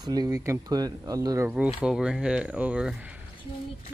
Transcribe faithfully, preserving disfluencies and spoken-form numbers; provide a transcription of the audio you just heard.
Hopefully we can put a little roof over here, over.